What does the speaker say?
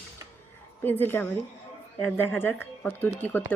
পেন্সিলটা আমারই। এবার দেখা যাক কতদূর কী করতে।